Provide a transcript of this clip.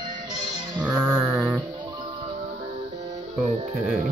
Okay.